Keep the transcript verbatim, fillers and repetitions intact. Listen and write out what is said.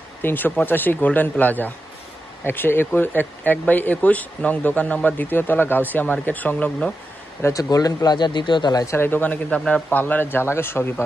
তিনশো পঁচাশি golden plaza, একশো একুশ এক বাই একুশ নং দোকান নম্বর, দ্বিতীয় তলা, গাউসিয়া মার্কেট সংলগ্ন। এটা হচ্ছে গোল্ডেন প্লাজা দ্বিতীয় তলা। এছাড়া এই দোকানে কিন্তু আপনারা পার্লারের যা লাগে সবই পাবেন।